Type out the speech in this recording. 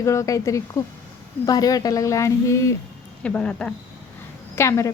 वेगळं काहीतरी खूप भारी वाटायला लागलं. आणि हे बघा आता कॅमेरा.